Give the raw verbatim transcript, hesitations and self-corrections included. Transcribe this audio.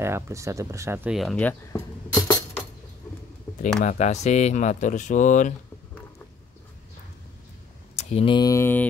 Saya upload satu persatu ya Om ya. Terima kasih, matur suwun. Ini.